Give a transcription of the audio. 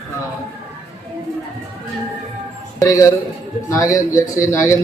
గారు, జెడ్సీ నాగేంద్ర.